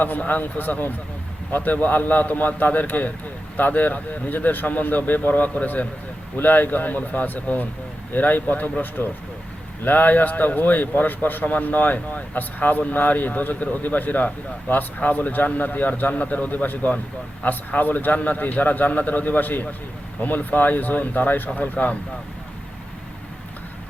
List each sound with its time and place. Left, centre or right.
0.0 s a man's voice: left